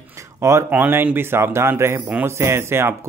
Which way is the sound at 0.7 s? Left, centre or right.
Right.